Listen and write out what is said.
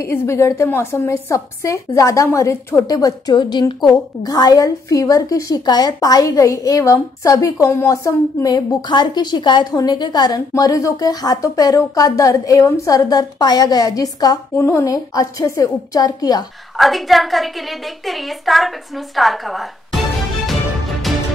इस बिगड़ते मौसम में सबसे ज्यादा मरीज छोटे बच्चों जिनको घायल फीवर की शिकायत पाई गई एवं सभी को मौसम में बुखार की शिकायत होने के कारण मरीजों के हाथों पैरों का दर्द एवं सर दर्द पाया गया, जिसका उन्होंने अच्छे से उपचार किया। अधिक जानकारी के लिए देखते रहिए star apex news star खबर।